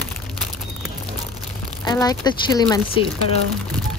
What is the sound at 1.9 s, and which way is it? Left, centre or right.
Speech, centre.